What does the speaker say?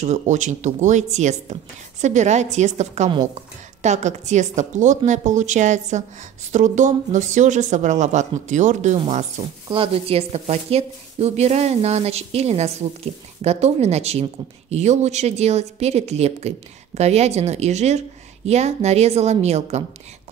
Очень тугое тесто. Собираю тесто в комок. Так как тесто плотное получается, с трудом, но все же собрала в одну твердую массу. Кладу тесто в пакет и убираю на ночь или на сутки. Готовлю начинку. Ее лучше делать перед лепкой. Говядину и жир я нарезала мелко.